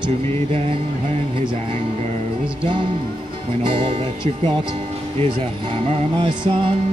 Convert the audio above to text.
To me then when his anger was done, when all that you've got is a hammer, my son.